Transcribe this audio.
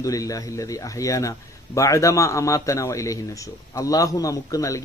അൽഹംദുലില്ലാഹില്ലദി അഹ്യാന ബഅദമാ അമാതന വ ഇലൈഹിൻ നുശൂർ. അള്ളാഹു നമുക്ക് നൽകിയ